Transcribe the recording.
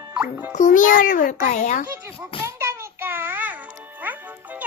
구미호를 볼 거예요. 못 뺀다니까. 어?